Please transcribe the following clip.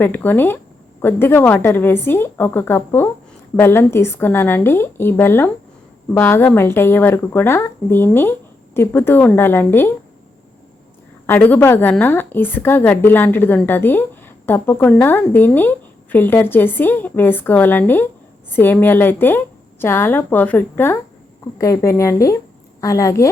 పెట్టుకొని కొద్దిగా వాటర్ వేసి ఒక కప్పు బెల్లం తీసుకున్నానండి. ఈ బెల్లం బాగా మెల్ట్ అయ్యే వరకు కూడా దీన్ని తిప్పుతూ ఉండాలండి. అడుగు భాగాన ఇసుక గడ్డి లాంటిది ఉంటుంది, తప్పకుండా దీన్ని ఫిల్టర్ చేసి వేసుకోవాలండి. సేమియాలు అయితే చాలా పర్ఫెక్ట్గా కుక్ అయిపోయినాయండి. అలాగే.